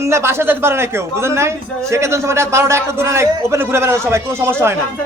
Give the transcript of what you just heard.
বাসা যেতে পারে না কেউ, বুঝেন নাই? সেক্ষেত্রে সময় রাত 12টা 1টা 2টা নাই, ওপেনে ঘুরে বেড়াচ্ছে সবাই, কোনো সমস্যা হয় না।